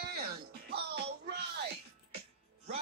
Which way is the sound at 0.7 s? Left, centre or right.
Right.